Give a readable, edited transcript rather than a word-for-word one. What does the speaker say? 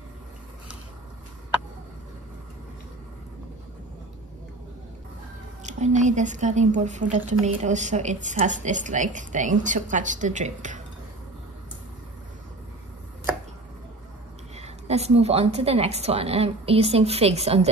I need this cutting board for the tomatoes, so it has this like thing to catch the drip. Let's move on to the next one. I'm using figs on